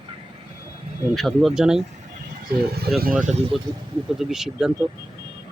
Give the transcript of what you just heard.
এবং সাধুবাদ জানাই যে এরকম একটা উপযোগী সিদ্ধান্ত।